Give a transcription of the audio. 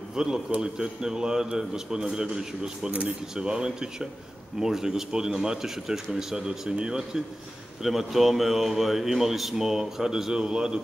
Vrlo kvalitetne vlade, gospodina Gregorića i gospodina Nikice Valentića, možda i gospodina Mateše, teško mi sad ocjenjivati. Prema tome, imali smo HDZ-ovu vladu.